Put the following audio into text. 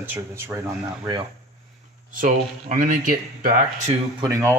Sensor that's right on that rail. So I'm going to get back to putting all